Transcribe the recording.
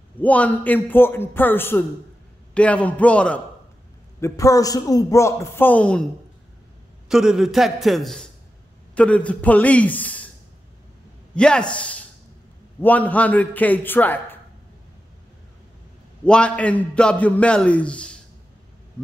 One important person they haven't brought up. The person who brought the phone to the detectives, to the police. Yes, 100K track. YNW Melly's.